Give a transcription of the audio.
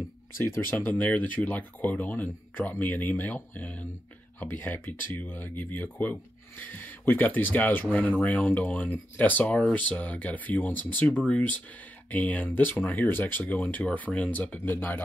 See if there's something there that you would like a quote on, and drop me an email, and I'll be happy to give you a quote. We've got these guys running around on SRs, got a few on some Subarus, and this one right here is actually going to our friends up at Midnight.